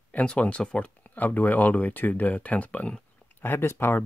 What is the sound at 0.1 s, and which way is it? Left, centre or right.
Speech, left.